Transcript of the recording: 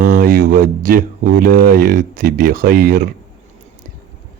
യുവജ്ജിഹു ലാ യഅ്തി ബിഖൈർ.